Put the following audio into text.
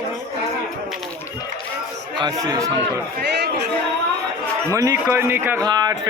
Kashi Shankar Manikarnika Ghat.